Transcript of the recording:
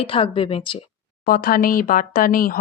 থাকবে বেঁচে। কথা নেই, বার্তা নেই।